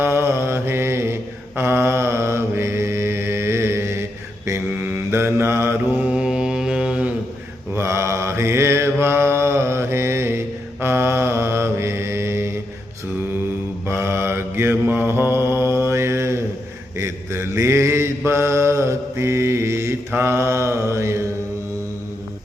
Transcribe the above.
વાહે આવે, પિંડના ઋણ વાહે વાહે આવે. સુભાગ્યમાં હોય એટલી જ ભક્તિ થાય.